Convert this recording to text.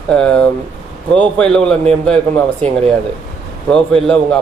ப்ரோஃபைலில் உள்ள நேம் தான் இருக்கணும்னு அவசியம் கிடையாது. ப்ரோஃபைலில் உங்கள்